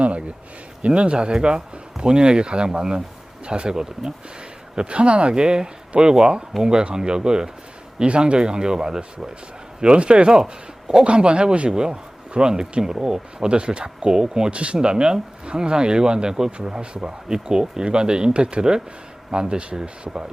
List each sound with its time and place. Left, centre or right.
0.0 s speech: right
5.3 s speech: centre
9.8 s speech: right
11.0 s speech: right
14.5 s speech: right
16.5 s speech: right